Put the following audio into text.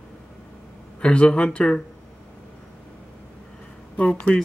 There's a hunter. Oh, please.